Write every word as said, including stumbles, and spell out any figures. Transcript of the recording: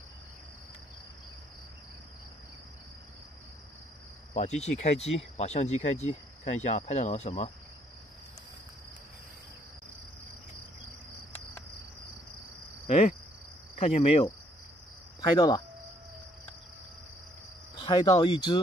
把机器开机，把相机开机，看一下拍到了什么。哎，看见没有？拍到了，拍到一只。